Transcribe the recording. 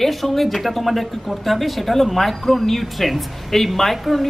এর সঙ্গে যেটা তোমাদেরকে করতে হবে সেটা হলো মাইক্রোনিউট্রিয়েন্টস। এই মাইক্রো